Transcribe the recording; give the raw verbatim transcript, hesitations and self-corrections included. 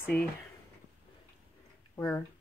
See where